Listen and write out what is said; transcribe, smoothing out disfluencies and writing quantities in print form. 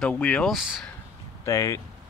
The wheels, they